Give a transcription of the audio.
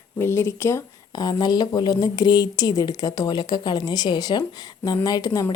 വെള്ളരിക്ക നല്ല പോലെ ഒന്ന് ഗ്രേറ്റ് ചെയ്തെടുക്കുക. തോലൊക്കെ കളഞ്ഞ ശേഷം നന്നായിട്ട് നമ്മുടെ